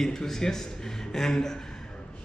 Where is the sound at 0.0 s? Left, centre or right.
Centre.